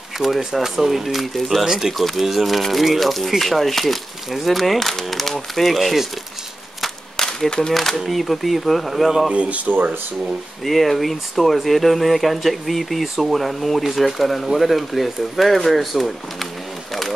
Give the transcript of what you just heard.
Show this how we do it, isn't it? Plastic up, isn't it? Real official shit, isn't it? Yeah. No fake shit. Get to me and say people, people. And we have a be in stores soon. Yeah, we in stores. You don't know, you can check VP soon and Moody's Record and all of them places very, very soon. We